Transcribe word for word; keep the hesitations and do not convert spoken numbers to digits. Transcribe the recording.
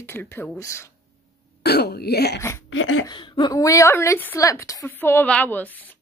Little pills. Oh, yeah. We only slept for four hours.